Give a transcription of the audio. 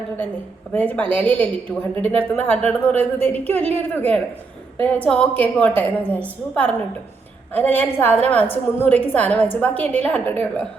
100 തന്നെ. അപ്പോൾ ഞാൻ വിചാരിച്ചു, മലയാളിയല്ലേ, 200-നടുത്തുനിന്ന് 100 എന്ന് പറയുന്നത് എനിക്ക് വലിയൊരു തുകയാണ്. അപ്പോൾ ഞാൻ വിചാരിച്ചു ഓക്കെ പോട്ടെ എന്ന് വിചാരിച്ചു പറഞ്ഞിട്ടു. അങ്ങനെ ഞാൻ സാധനം വാങ്ങിച്ചു, 300 രൂപയ്ക്ക് സാധനം വാങ്ങിച്ചു. ബാക്കി എന്റെ കയ്യിൽ 100 ഉള്ളൂ.